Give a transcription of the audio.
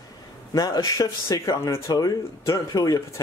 Now, a chef's secret I'm going to tell you, don't peel your potatoes.